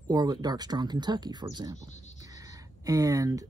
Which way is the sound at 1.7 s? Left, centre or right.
Left.